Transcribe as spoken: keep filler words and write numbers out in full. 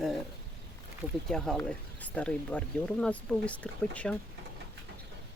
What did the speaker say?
Витягали старий бордюр, у нас був із кирпича.